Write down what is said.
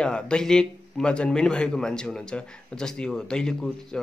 दैलेखमा जन्मिनु भएको मान्छे हुनुहुन्छ, जस्तै यो दैलेखको।